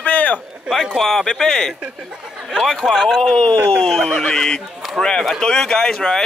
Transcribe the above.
我看，贝贝，我看，Holy crap! I told you guys, right?